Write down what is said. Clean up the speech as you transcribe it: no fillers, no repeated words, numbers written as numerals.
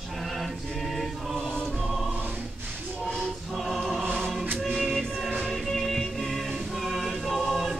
Chanted along, wolves hungry begging in her.